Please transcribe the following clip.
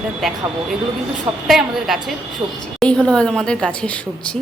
দেখাবো। এগুলো কিন্তু সবটাই আমাদের গাছের সবজি। এই হলো আমাদের গাছের সবজি।